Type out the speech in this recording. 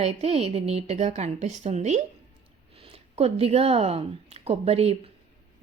అయితే ఇది నీట్గా కనిపిస్తుంది. కొద్దిగా కొబ్బరి.